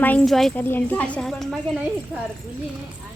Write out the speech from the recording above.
मैं इंजॉय कर रही आंटी के साथ। पण मग नाही घर.